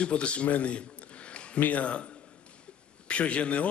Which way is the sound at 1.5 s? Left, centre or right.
Left.